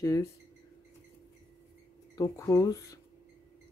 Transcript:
8, 9.